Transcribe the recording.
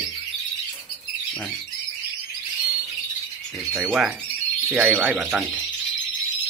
Bueno. Está igual. Sí, hay bastante.